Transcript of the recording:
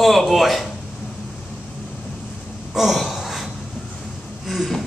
Oh boy. Oh.